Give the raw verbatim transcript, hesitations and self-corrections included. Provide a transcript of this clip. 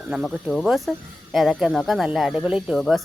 നമുക്ക് ട്യൂബേഴ്സ് ഏതൊക്കെ നോക്കാം. നല്ല അടിപൊളി ട്യൂബേഴ്സ്.